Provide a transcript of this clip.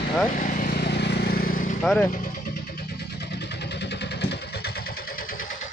ಹಾಂ ಹಾಂ ರೀ.